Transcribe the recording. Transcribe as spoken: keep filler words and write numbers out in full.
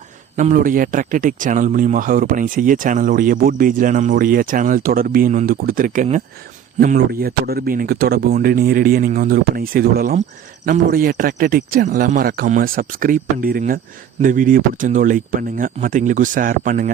நம்மளுடைய Tractor Tech channel மூலியமாக விற்பனை செய்ய சேனலுடைய போர்ட் பேஜில் நம்மளுடைய சேனல் தொடர்பு எண் வந்து கொடுத்துருக்கேங்க. நம்மளுடைய தொடர்பு எண்ணுக்கு தொடர்பு கொண்டு நேரடியாக நீங்கள் வந்து விற்பனை செய்து கொள்ளலாம். நம்மளுடைய டிராக்டர்டெக் சேனலை மறக்காமல் சப்ஸ்கிரைப் பண்ணிடுங்க. இந்த வீடியோ பிடிச்சிருந்தோ லைக் பண்ணுங்கள், மற்றவங்களுக்கும் ஷேர் பண்ணுங்கள்.